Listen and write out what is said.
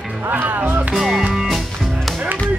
Uh-oh. Here we